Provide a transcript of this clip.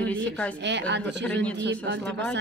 Пересекать e ha deciso di границу со oltrepassare.